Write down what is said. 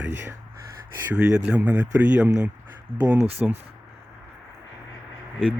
Що є для мене приємним бонусом. І